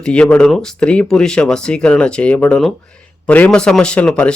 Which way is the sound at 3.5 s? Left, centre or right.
Centre.